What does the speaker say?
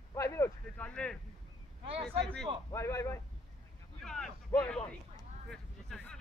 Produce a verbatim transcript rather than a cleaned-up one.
Vai, veloce. Vai, vai, vai. Buono, buono.